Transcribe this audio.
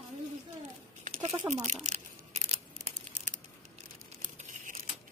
这个什么的？